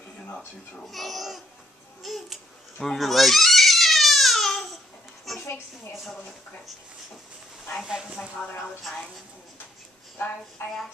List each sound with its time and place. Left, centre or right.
0.8 s speech: centre
2.8 s goat: centre
5.3 s a sound: centre
7.8 s speech: centre
10.1 s a woman's voice: left